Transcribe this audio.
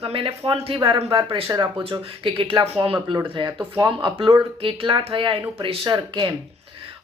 તમે એને ફોનથી વારંવાર પ્રેશર આપો છો કે કેટલા ફોર્મ અપલોડ થયા. તો ફોર્મ અપલોડ કેટલા થયા એનું પ્રેશર કેમ?